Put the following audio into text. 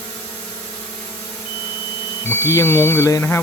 เมื่อกี้ยังงงอยู่เลยนะฮะ